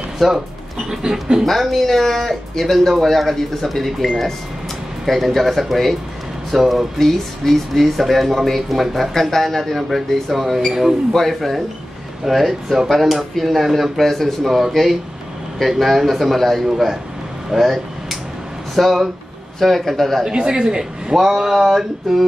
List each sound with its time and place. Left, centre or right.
0.2 s speech: centre
1.4 s speech: centre
7.0 s speech: centre
11.1 s speech: centre
16.6 s speech: centre
18.8 s speech: centre
20.2 s speech: right
21.1 s speech: centre